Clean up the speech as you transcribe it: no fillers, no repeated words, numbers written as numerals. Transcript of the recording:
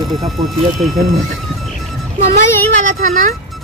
देखा पोटिया कैसन। मम्मा यही वाला था ना?